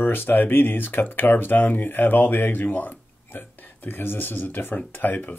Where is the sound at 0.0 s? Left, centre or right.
Left.